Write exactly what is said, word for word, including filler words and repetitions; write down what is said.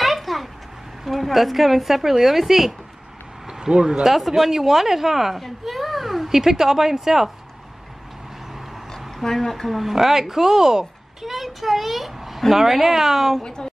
iPad. That's coming separately. Let me see. That's the one you wanted, huh? Yeah. He picked it all by himself. Mine might come on. All right, cool. Can I try it? Not right now.